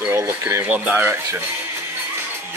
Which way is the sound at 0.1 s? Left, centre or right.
Right.